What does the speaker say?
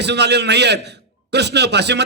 आलेले नाही आहेत. कृष्ण पाश्चिमात्य.